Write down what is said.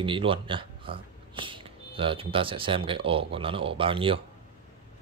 Nghĩ luôn nha. Giờ chúng ta sẽ xem cái ổ của nó là ổ bao nhiêu.